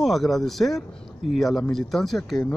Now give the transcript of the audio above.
Agradecer y a la militancia que no